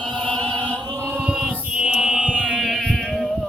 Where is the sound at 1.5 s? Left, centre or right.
Right.